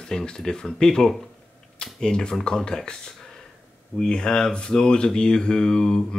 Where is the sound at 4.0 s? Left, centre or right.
Centre.